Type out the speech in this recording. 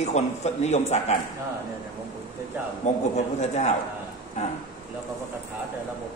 ที่คนนิยมสักกัน เนี่ยมงกุฎพระเจ้า มงกุฎพระพุทธเจ้า แล้วก็คาถาแต่ละบท